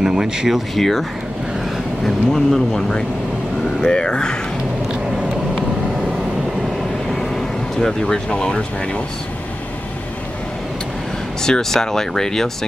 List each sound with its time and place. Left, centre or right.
0.0 s speech: centre
0.7 s speech: centre
2.0 s speech: centre
7.1 s vehicle: centre
8.3 s speech: centre
11.4 s speech: centre